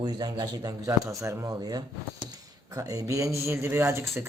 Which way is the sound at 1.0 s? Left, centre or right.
Right.